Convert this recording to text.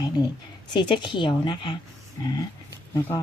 เลย สีจะเขียวนะคะ แล้วก็